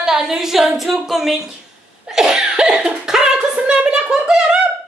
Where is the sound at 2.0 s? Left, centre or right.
Centre.